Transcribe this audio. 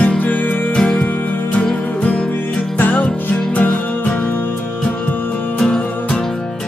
Do without your love.